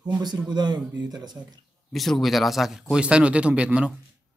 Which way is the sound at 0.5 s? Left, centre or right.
Right.